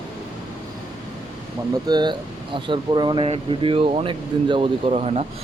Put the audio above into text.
মান্ডাতে আসার পরে মানে ভিডিও অনেক দিন যাবতই করা হয় না।